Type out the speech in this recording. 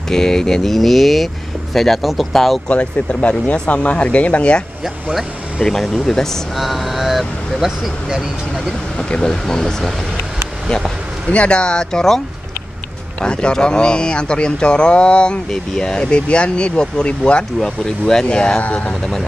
Oke, jadi ini saya datang untuk tahu koleksi terbarunya sama harganya Bang ya. Ya, boleh. Dari mana dulu bebas? Bebas sih, dari sini aja deh. Oke, boleh. Monggo silakan. Ini apa? Ini ada corong. Nah, corong nih, antorium corong. Bebian. Ya, bebian nih 20 ribuan. 20 ribuan ya, tuh teman-teman.